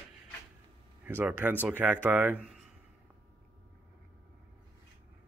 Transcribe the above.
Here's our pencil cacti.